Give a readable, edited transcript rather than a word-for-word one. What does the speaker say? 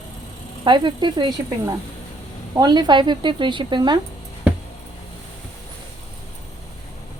550 free shipping ma'am. Only 550 free shipping ma'am.